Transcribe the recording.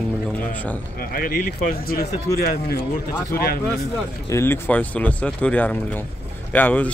Milliondan oshadi. Agar 50% to'lasa 4,5 million, o'rtacha 4,5 million. 50% to'lasa 4,5 million. Ya o'zi.